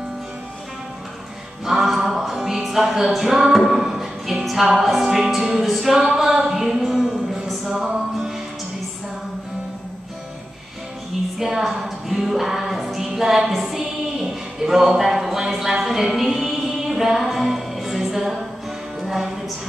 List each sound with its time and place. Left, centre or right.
1.7 s music: centre
4.8 s a sound: centre
7.7 s music: centre
11.3 s a sound: centre
12.2 s music: centre
14.2 s speech: centre
15.7 s music: centre